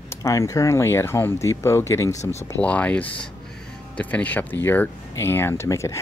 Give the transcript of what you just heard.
I'm currently at Home Depot getting some supplies to finish up the yurt and to make it